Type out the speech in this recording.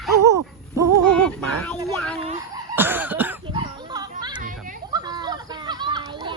หมา นี่ครับ